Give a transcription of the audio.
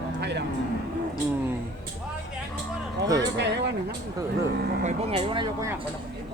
ไทยดำ เอาไว้ใกล้ๆวันหนึ่งครับ เออ ข่อยบ่ไงว่านายกบ่ยากไปหรอก